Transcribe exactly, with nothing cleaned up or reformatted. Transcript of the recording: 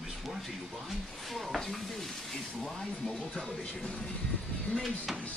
Is brought to you by Flow T V. It's live mobile television. Macy's.